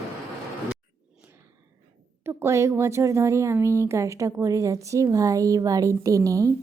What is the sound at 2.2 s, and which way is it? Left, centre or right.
Speech, right.